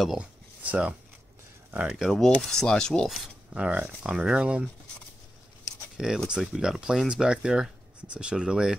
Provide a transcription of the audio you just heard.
So, alright, got a wolf slash wolf. Alright, Honored Heirloom. Okay, looks like we got a plains back there since I showed it away.